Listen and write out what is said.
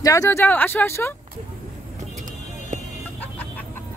যাও যাও যাও, আসো আসো।